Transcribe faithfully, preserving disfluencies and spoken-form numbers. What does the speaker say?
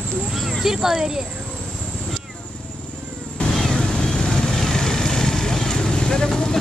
Türk haberi.